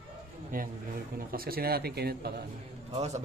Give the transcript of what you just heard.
Ayan, binalik ko na. Kaskasin na natin, Kenneth, para ano. Oo, sabay.